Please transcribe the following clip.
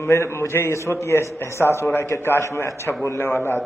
मुझे इस वक्त ये एहसास हो रहा है कि काश मैं अच्छा बोलने वाला।